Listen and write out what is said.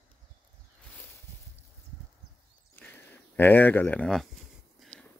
É, galera, ó.